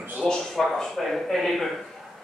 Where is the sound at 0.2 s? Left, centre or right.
Centre.